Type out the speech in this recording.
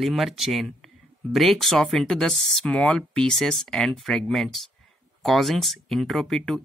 Polymer chain breaks off into the small pieces and fragments, causing entropy to